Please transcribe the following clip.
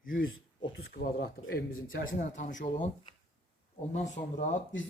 130 kvadratlıq evimizin içərisi ilə tanış olun. Ondan sonra biz.